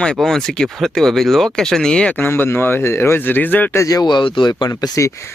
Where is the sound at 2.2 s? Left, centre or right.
Left.